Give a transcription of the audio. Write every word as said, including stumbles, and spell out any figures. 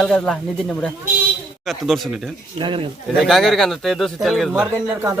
নিদিন মুড়ে। ধরছেন এটা? গাঙ্গের কান্দাতে দোষী তেল। মর্গানের কান্দা।